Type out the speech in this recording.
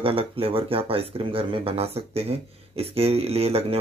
अलग फ्लेवर के आप आइसक्रीम घर में बना सकते हैं। इसके लिए लगने